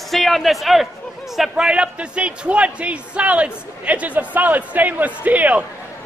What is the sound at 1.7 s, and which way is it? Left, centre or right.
A man's voice, centre.